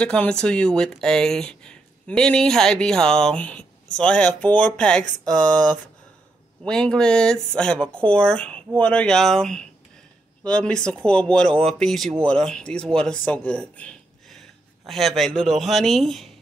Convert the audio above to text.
Coming to you with a mini Hy-Vee haul. So I have 4 packs of Winglets. I have a core water, y'all. Love me some core water or Fiji water. These waters so good. I have a little honey.